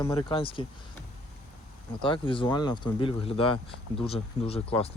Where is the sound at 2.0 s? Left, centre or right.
Centre.